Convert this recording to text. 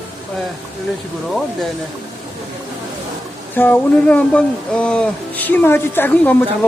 네, 이런 식으로. 네네. 자, 오늘은 한번 심하지 작은 거 한번 잡아.